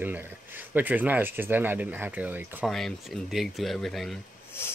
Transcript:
In there, which was nice because then I didn't have to like climb and dig through everything.